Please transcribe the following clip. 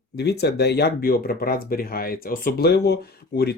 Дивіться, де як біопрепарат зберігається, особливо у